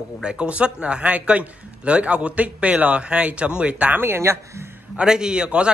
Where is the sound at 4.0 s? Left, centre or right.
Right.